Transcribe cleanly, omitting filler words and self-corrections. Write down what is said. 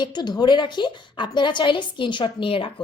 একটু ধরে রাখি, আপনারা চাইলে স্ক্রিনশট নিয়ে রাখুন।